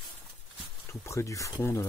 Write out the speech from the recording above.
Tout près du front de la